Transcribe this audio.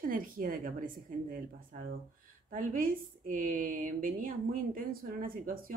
Energía de que aparece gente del pasado. Tal vez venías muy intenso en una situación.